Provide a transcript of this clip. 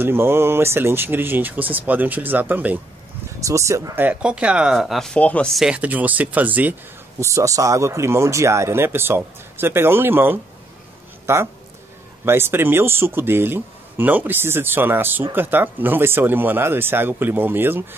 O limão é um excelente ingrediente que vocês podem utilizar também. Qual que é a forma certa de você fazer a sua água com limão diária, né, pessoal? Você vai pegar um limão, tá? Vai espremer o suco dele, não precisa adicionar açúcar, tá? Não vai ser uma limonada, vai ser água com limão mesmo.